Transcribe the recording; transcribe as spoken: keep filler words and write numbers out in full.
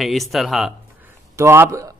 इस तरह। तो आप।